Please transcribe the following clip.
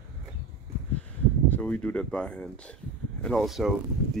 So we do that by hand. And also